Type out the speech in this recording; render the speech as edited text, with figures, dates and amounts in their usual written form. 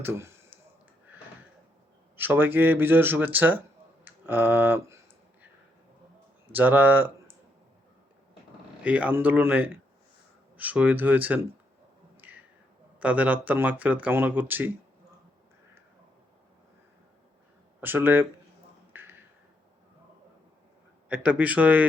তো সবাইকে বিজয়ের শুভেচ্ছা। যারা এই আন্দোলনে শহীদ হয়েছেন তাদের আত্মার মাগফিরাত কামনা করছি। আসলে একটা বিষয়।